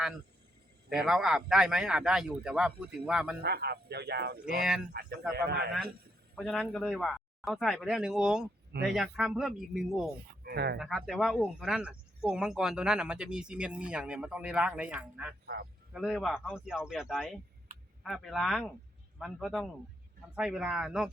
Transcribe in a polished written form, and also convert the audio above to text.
แต่เราอาบได้ไหมอาบได้อยู่ แต่ว่าพูดถึงว่ามัน ถ้าอาบยาวๆนี่ก็ แมน อาจจะ มันก็ประมาณนั้น เพราะฉะนั้นก็เลยว่าเอาใส่ไปแล้วหนึ่งองค์แต่อยากทำเพิ่มอีกหนึ่งองค์ ใช่ นะครับ แต่ว่าโอ่งตัวนั้นน่ะโอ่งมังกรตัวนั้นน่ะมันจะมีซีเมนต์มีอย่างเนี่ยมันต้องได้ล้างได้อย่างนะ ครับ ก็เลยว่าเขาจะเอาแบบไหนถ้าไปล้าง มันก็ต้องมันใช้เวลานอก